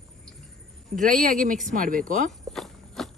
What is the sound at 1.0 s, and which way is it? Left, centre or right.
Speech, right.